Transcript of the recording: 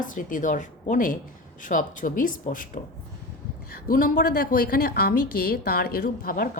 স্মৃতিদর্পণে সব ছবি স্পষ্ট। 2 নম্বরে দেখো, এখানে আমিকে তার এরূপ ভাবার।